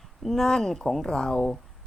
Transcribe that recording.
นั่นของเรา